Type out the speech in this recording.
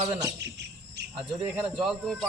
হবে না। আর যদি এখানে জল তুমি